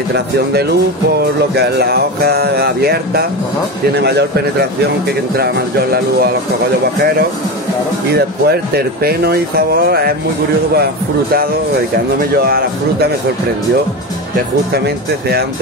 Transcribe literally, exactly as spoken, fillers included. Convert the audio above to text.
Penetración de luz por lo que es la hoja abierta. Ajá. Tiene mayor penetración que entra mayor la luz a los cogollos bajeros. Claro. Y después terpeno y sabor es muy curioso, pues frutado, dedicándome yo a la fruta me sorprendió que justamente sea un